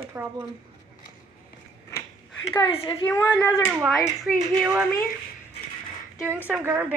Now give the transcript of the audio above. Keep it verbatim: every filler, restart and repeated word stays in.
The problem. Guys, if you want another live preview of me doing some Garten.